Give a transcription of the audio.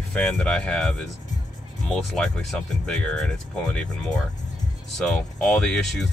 Fan that I have is most likely something bigger and it's pulling even more. So all the issues.